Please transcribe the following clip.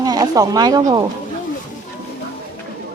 ไงเอาสองไม้ก็พอ